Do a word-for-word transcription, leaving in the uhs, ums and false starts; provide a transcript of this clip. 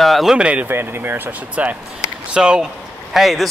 Uh, illuminated vanity mirrors, I should say. So, hey, this